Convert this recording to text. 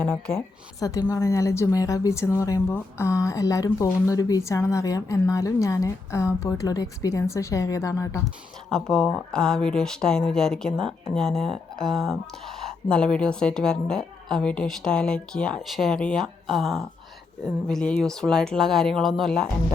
അങ്ങനെയൊക്കെ. സത്യം പറഞ്ഞു കഴിഞ്ഞാൽ ജുമൈറ ബീച്ച് എന്ന് പറയുമ്പോൾ എല്ലാവരും പോകുന്നൊരു ബീച്ചാണെന്നറിയാം. എന്നാലും ഞാൻ പോയിട്ടുള്ളൊരു എക്സ്പീരിയൻസ് ഷെയർ ചെയ്തതാണ് കേട്ടോ. അപ്പോൾ ആ വീഡിയോ ഇഷ്ടമായെന്ന് വിചാരിക്കുന്ന. ഞാൻ നല്ല വീഡിയോസായിട്ട് വരുന്നുണ്ട്. ആ വീഡിയോ ഇഷ്ടമായ ലൈക്ക് ചെയ്യുക, ഷെയർ ചെയ്യുക. വലിയ യൂസ്ഫുള്ളായിട്ടുള്ള കാര്യങ്ങളൊന്നുമല്ല, എന്റെ.